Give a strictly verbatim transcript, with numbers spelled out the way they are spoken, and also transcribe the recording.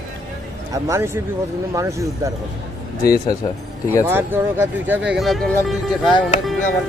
আর মানুষের বিপদ কিন্তু মানুষই উদ্ধার করে। জি চাচা, ঠিক আছে। আমার দরকার দুইটা বেগনা ধরলাম দুইটা খায় অনেক, তুমি আমার।